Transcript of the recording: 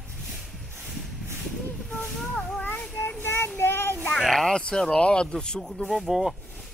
É a acerola do suco do vovô.